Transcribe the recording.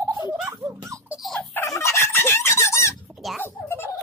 Yeah.